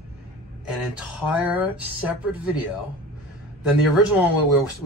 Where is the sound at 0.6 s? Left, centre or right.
Centre.